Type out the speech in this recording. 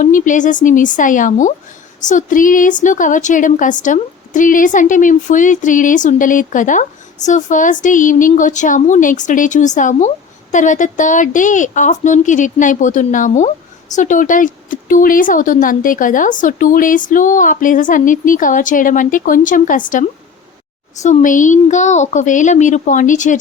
కొన్ని ప్లేసెస్ని మిస్ అయ్యాము. సో 3 డేస్లో కవర్ చేయడం కష్టం. 3 డేస్ అంటే మేము ఫుల్ 3 డేస్ ఉండలేదు కదా. So first day evening వచ్చాము, నెక్స్ట్ డే చూసాము, తర్వాత third day ఆఫ్టర్నూన్కి return అయిపోతున్నాము. So total 2 days అవుతుంది అంతే కదా. సో 2 డేస్లో ఆ ప్లేసెస్ అన్నిటినీ కవర్ చేయడం అంటే కొంచెం కష్టం. సో మెయిన్గా ఒకవేళ మీరు పాండిచేరి